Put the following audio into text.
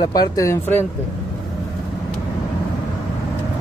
La parte de enfrente.